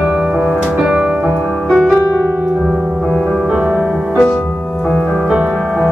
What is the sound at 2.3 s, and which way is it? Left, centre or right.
Piano, right.